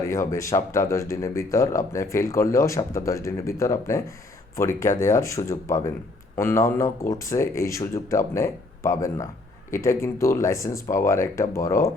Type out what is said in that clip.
হবে। সপ্তাহ 10 দিনের ভিতর আপনি ফেল করলেও সপ্তাহ 10 দিনের ভিতর আপনি পরীক্ষা দেওয়ার সুযোগ পাবেন। অন্যান্য কোর্সে এই সুযোগটা আপনি পাবেন না। এটা কিন্তু লাইসেন্স পাওয়ার একটা বড়।